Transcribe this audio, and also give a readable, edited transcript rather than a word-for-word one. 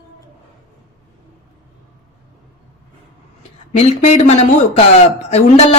Milk made మనము ఒక ఉండల్లా.